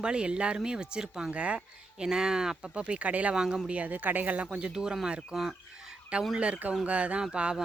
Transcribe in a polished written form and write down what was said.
பெரும்பாலும் எல்லாருமே வச்சுருப்பாங்க. ஏன்னா அப்பப்போ போய் கடையில் வாங்க முடியாது. கடைகள்லாம் கொஞ்சம் தூரமாக இருக்கும். டவுனில் இருக்கவங்க தான் பாவம்.